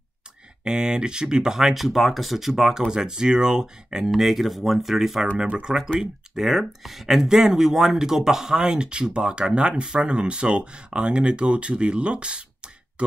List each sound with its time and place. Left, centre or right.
0.7 s speech: right
1.7 s speech: centre
4.1 s speech: centre
5.6 s speech: centre
5.9 s speech: centre
8.7 s speech: right